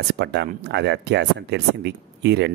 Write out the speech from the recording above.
ఆశపడ్డాను. అది అత్యాశ అని తెలిసింది. ఈ రెండు.